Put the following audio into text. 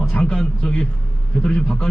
잠깐 저기 배터리 좀 바꿔.